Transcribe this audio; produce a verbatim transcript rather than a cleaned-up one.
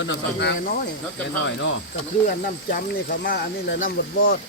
แง่น้อย แง่น้อยเนาะ ก็คืออันน้ำจำนี่เขามาอันนี้แหละน้ำวอดวอด.